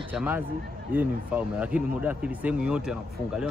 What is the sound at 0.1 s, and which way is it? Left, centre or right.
A man's voice, centre.